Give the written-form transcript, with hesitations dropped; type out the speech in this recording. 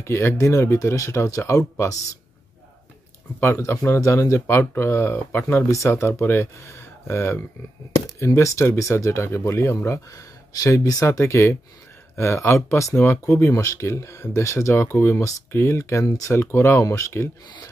কি একদিনের ভিতরে, সেটা হচ্ছে আউটপাস। আপনারা জানেন যে পার্টনার ভিসা, তারপরে ইনভেস্টর ভিসা যেটাকে বলি আমরা, সেই ভিসা থেকে আউটপাস নেওয়া খুবই মুশকিল, দেশে যাওয়া খুবই মুশকিল, ক্যান্সেল করাও মুশকিল।